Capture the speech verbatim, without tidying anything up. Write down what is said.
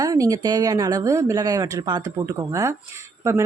நீங்கள் தேவையான அளவு மிளகாய் வற்றல் பார்த்து போட்டுக்கோங்க. இப்போ.